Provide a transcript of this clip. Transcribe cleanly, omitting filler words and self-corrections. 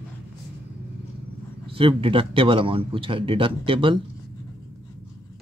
सिर्फ deductible amount पूछा है, डिडक्टेबल।